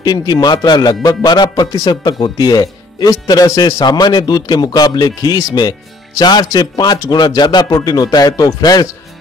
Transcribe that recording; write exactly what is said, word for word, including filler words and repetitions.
की मात्रा लगभग बारह प्रतिशत तक होती है। इस तरह से सामान्य दूध के मुकाबले घी में चार से पाँच गुना ज्यादा प्रोटीन होता है। तो फ्रेंड्स,